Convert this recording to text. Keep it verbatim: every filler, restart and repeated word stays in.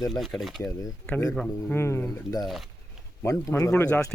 இதெல்லாம் கிடைக்காது. கண்டிப்பாக. வேர்ப்புழு, இந்த மண்புழு மண்புழு ஜாஸ்தி.